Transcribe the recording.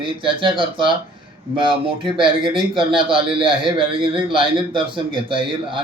त्याच्याकरता मोठी बॅरिगेडिंग करण्यात आलेली आहे. बॅरिगेडिंग लाईनीत दर्शन घेता येईल.